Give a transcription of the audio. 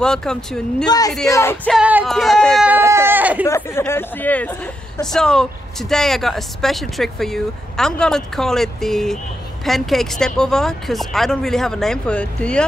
Welcome to a new video. Champions! There she is. So today I got a special trick for you. I'm gonna call it the pancake stepover because I don't really have a name for it. Do you?